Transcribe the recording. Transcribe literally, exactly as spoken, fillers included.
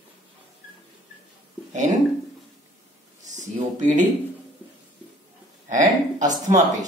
In C O P D and asthma patient.